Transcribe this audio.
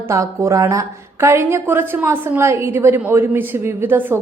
താക്കൂറാണ്. കഴിഞ്ഞ കുറച്ചു മാസങ്ങളായി ഇരുവരും ഒരുമിച്ച് വിവിധ